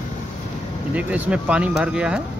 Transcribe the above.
ये देख रहे हैं, इसमें पानी भर गया है।